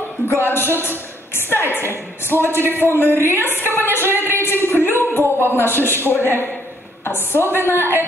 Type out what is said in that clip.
Гаджет. Кстати, слово «телефон» резко понижает рейтинг любого в нашей школе. Особенно.